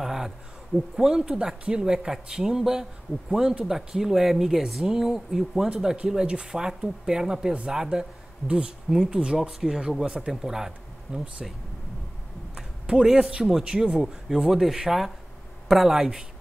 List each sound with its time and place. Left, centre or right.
0.0 s a sound: centre
0.9 s speech: centre
6.2 s speech: centre
10.3 s speech: centre
12.8 s speech: centre